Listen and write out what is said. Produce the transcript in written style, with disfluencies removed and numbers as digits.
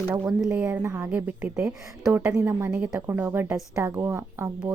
ಒಂದು ಲೇಯರ್ನ ಹಾಗೆ ಬಿಟ್ಟಿದ್ದೆ. ತೋಟದಿಂದ ಮನೆಗೆ ತಗೊಂಡು ಹೋಗೋ ಡಸ್ಟ್ ಆಗ್ಬೋದು.